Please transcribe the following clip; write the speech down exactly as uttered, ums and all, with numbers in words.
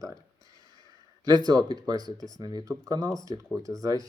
Далі. Для цього підписуйтесь на мій YouTube канал, слідкуйте за.